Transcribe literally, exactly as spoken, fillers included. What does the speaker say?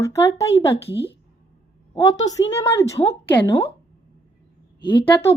দরকারটাই বা কি? অত সিনেমার ঝোঁক কেন? এটা তো।